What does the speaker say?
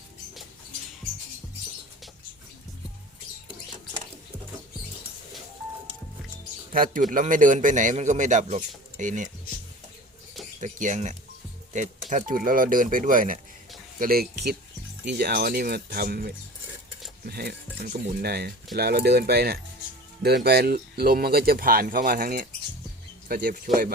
ถ้าจุดแล้วไม่เดินไปไหนมันก็ไม่ดับหรอกไอ้เนี่ย ตะเกียงเนี่ย แต่ถ้าจุดแล้วเราเดินไปด้วยเนี่ย ก็เลยคิดที่จะเอาอันนี้มาทำให้มันก็หมุนได้นะเวลาเราเดินไปเนี่ย เดินไปลมมันก็จะผ่านเข้ามาทางนี้ ก็จะช่วย